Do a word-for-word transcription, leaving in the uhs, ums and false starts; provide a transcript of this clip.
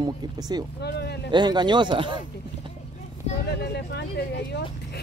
Como que pues sí, es engañosa. Solo el elefante de ellos.